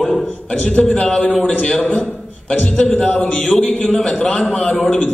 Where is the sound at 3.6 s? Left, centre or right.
Left.